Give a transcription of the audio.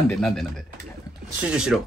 なんでなんでなんで。集中しろ。